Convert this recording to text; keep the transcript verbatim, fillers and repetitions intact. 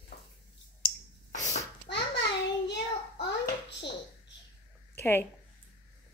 Mama, your own cake. Okay.